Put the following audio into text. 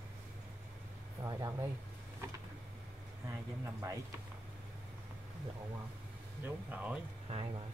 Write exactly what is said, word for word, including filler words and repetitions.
Rồi đọc đi. hai chấm năm bảy. Lộn không? Đúng rồi. Hai mà.